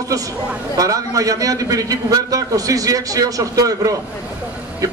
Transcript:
Παράδειγμα, για μια αντιπυρική κουβέρτα κοστίζει 6 έως 8 ευρώ.